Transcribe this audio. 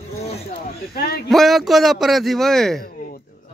وے اڳوں دا پرے تھی وے۔